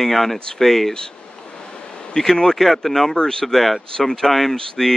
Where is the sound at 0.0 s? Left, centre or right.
Centre.